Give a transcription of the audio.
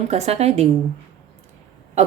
कसा काय देऊ?